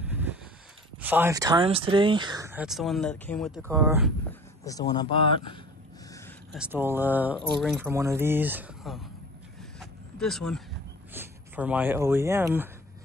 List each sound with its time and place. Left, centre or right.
0.0 s a sound: centre
0.9 s speech: centre
3.6 s speech: centre
4.3 s speech: centre
6.1 s a sound: centre
6.6 s speech: centre
9.8 s mechanisms: centre
11.1 s speech: centre